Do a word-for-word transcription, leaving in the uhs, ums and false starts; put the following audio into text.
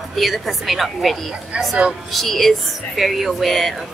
The other person may not be ready. So she is very aware of.